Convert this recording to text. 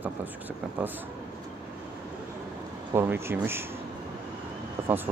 Pas, yüksekten pas. Formu 2'ymiş. Defans.